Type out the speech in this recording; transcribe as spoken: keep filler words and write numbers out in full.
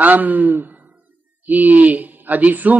हम की हदीसों।